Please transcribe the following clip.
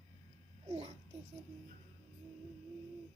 লাগতেছে না।